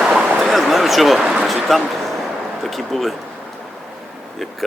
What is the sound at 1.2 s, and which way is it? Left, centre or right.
Speech, centre.